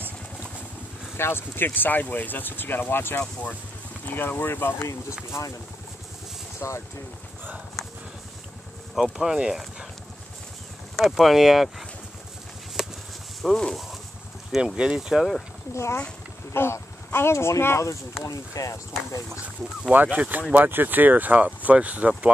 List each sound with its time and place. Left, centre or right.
1.1 s speech: left
6.6 s speech: left
8.9 s speech: centre
11.0 s speech: centre
13.4 s speech: centre
14.8 s speech: centre
15.7 s speech: left
16.5 s speech: left
18.2 s speech: left
19.9 s speech: right